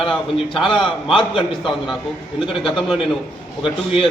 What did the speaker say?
కొంచెం చాలా మార్పు కనిపిస్తూ ఉంది నాకు. ఎందుకంటే గతంలో నేను ఒక 2 ఇయర్స్.